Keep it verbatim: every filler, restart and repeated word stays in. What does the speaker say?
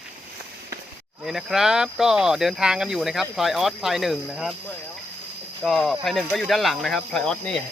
นี่นะครับก็เดินทางกันอยู่นะครับพลายออสพลายหนึ่งนะครับ ก็พลายหนึ่งก็อยู่ด้านหลังนะครับพลายออสนี่